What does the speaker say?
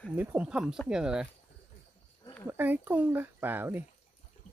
มีผมพ่ำสักอย่างอะนะ อายกล้องกะ ป่านี่